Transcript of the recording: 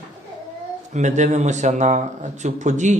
Ми дивимося на цю подію.